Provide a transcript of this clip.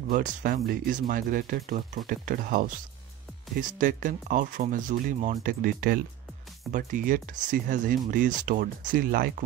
Bird's family is migrated to a protected house. He is taken out from a Julie Montag detail, but yet she has him restored. She like.